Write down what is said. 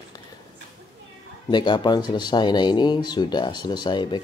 Backupan selesai. Nah, ini sudah selesai.